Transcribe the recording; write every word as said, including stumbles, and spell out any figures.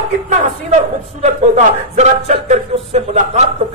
कितना हसीन और खूबसूरत होगा, जरा चल करके उससे मुलाकात तो।